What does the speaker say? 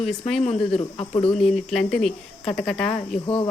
విస్మయమొందుదురు. అప్పుడు నేనిట్లంటిని, కటకట యెహోవా.